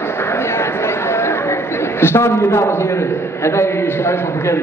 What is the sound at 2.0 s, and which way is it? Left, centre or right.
Speech, left.